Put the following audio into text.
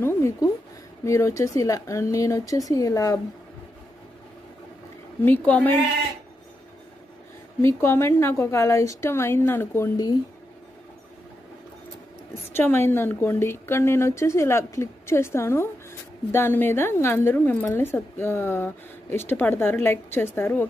మీకు మీరు వచ్చేసి ఇలా, నేను వచ్చేసి ఇలా మీ కామెంట్ నాకు ఒక అలా ఇష్టం అయిందనుకోండి, ఇక్కడ నేను వచ్చేసి ఇలా క్లిక్ చేస్తాను. దాని మీద ఇంకా అందరూ మిమ్మల్ని ఇష్టపడతారు, లైక్ చేస్తారు.